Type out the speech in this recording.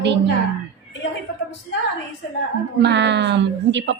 Din yun. Ay, ako'y patapos na. Ari, isa lang. Ma'am, hindi pa.